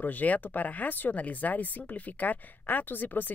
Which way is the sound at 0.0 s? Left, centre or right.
Left.